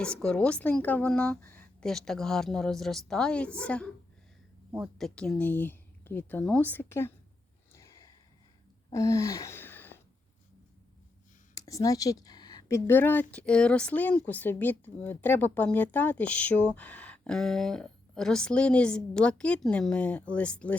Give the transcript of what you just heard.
Низькоросленька вона, теж так гарно розростається. От такі в неї квітоносики. Значить, підбирати рослинку собі треба пам'ятати, що рослини з блакитними